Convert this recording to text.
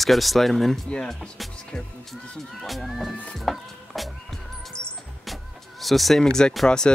Just got to slide them in. Yeah, so just carefully, since this one's white, I don't want to mess it up. So same exact process.